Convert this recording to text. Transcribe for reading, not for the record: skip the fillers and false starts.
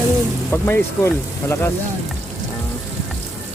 Pag may school, malakas. Ayan. Ah.